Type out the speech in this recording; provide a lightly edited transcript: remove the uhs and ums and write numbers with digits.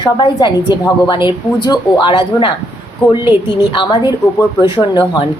সবাই জানি যে ভগবানের পুজো ও আরাধনা করলে তিনি আমাদের উপর প্রসন্ন হন।